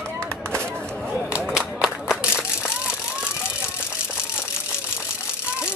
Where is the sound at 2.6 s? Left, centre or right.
Centre.